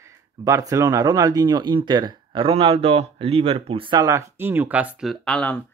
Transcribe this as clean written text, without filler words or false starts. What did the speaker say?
Barcelona Ronaldinho, Inter Ronaldo, Liverpool Salah i Newcastle Alan.